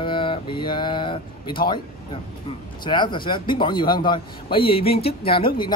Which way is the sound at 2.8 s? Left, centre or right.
Centre.